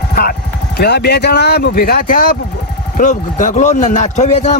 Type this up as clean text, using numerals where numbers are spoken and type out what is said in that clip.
હા, પેલા બે જણા ભેગા થયા, પેલો ગગલો નાથો બે જણા.